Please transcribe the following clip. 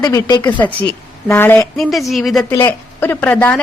അത് വിട്ടേക്ക് സച്ചി. നാളെ നിന്റെ ജീവിതത്തിലെ ഒരു പ്രധാന